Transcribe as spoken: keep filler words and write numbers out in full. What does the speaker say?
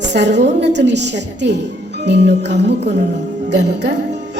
సర్వోన్నతుని శక్తి నిన్ను కమ్ముకొనును గనుక.